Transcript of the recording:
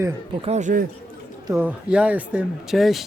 Pokażę, to ja jestem, cześć.